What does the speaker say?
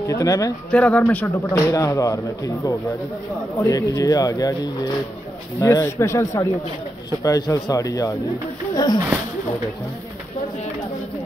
कितने में? 13,000 में शर्ट दुपट्टा। 13,000 में, ठीक हो गया जी। और एक ये आ गया जी, ये स्पेशल साड़ी हो गई, स्पेशल साड़ी आ गई, ये देखें।